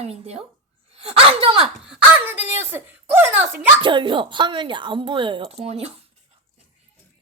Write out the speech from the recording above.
인데요? 안정환! 안드레우스 골 나왔습니다. 저기요, 화면이 안 보여요. 동원이요.